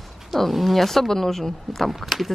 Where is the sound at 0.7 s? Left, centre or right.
Centre.